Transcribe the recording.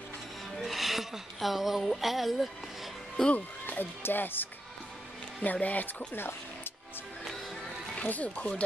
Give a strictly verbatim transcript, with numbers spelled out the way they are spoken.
L O L. Ooh, a desk. No, that's cool. No. This is a cool desk.